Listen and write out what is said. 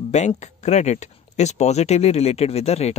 Bank credit is positively related with the rate.